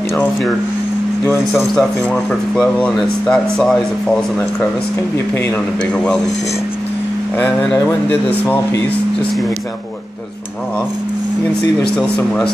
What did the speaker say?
You know, if you're doing some stuff and you want a perfect level and it's that size, it falls in that crevice, it can be a pain on a bigger welding table. And I went and did this small piece, just to give you an example of what it does from raw. You can see there's still some rust.